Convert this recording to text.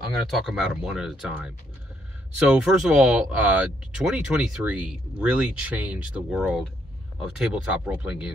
I'm going to talk about them one at a time. So first of all, 2023 really changed the world of tabletop role-playing games.